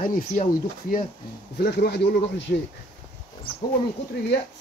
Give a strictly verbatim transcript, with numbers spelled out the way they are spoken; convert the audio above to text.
فيها ويدوخ فيها، وفي الآخر واحد يقول له روح للشيخ. هو من كتر اليأس.